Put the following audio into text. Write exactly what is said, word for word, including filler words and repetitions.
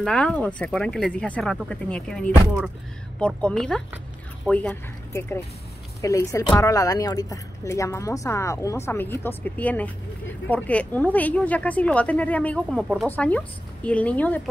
Mandado. ¿Se acuerdan que les dije hace rato que tenía que venir por, por comida? Oigan, ¿qué creen? Que le hice el paro a la Dani ahorita. Le llamamos a unos amiguitos que tiene, porque uno de ellos ya casi lo va a tener de amigo como por dos años. Y el niño de